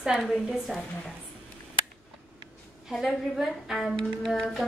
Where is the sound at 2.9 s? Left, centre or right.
Centre.